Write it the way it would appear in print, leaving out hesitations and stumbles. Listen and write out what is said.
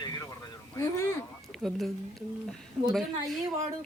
వద్దు. వద్దు, వాడు.